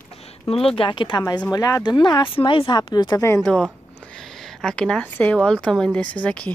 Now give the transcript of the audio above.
No lugar que tá mais molhado, nasce mais rápido, tá vendo, ó? Aqui nasceu, olha o tamanho desses aqui.